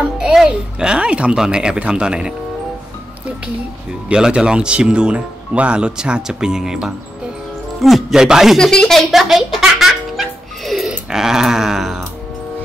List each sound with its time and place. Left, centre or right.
0.3 s a sound: centre
1.5 s speech: centre
4.1 s speech: centre
8.5 s speech: centre
9.1 s music: centre
10.9 s a sound: centre